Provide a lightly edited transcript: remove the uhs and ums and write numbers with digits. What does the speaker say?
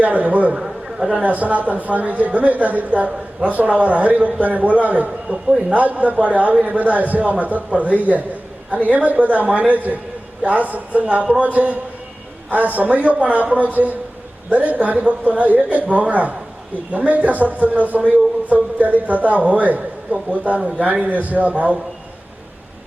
જ હોય. અટાણે સનાતન સ્વામી છે, ગમે ત્યાંથી રસોડાવાળા હરિભક્તોને બોલાવે તો કોઈ ના જ ન પાડે, આવીને બધા સેવામાં તત્પર થઈ જાય. અને એમ જ બધા માને છે કે આ સત્સંગ આપણો છે, આ સમયો પણ આપણો છે. દરેક હરિભક્તોના એક જ ભાવના કે ગમે ત્યાં સત્સંગનો સમયો, ઉત્સવ ઇત્યાદિ થતા હોય તો પોતાનું જાણીને સેવા ભાવ.